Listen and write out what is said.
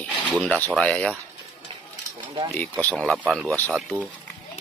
Bunda Soraya ya, di 0821.